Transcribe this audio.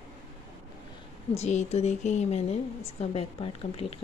जी। तो देखिए ये मैंने इसका back part complete कर।